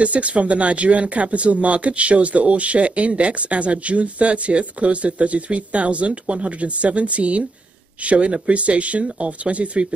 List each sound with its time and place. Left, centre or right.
0.0 s speech: right